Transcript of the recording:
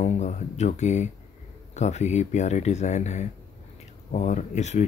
जो कि काफ़ी ही प्यारे डिज़ाइन है। और इस।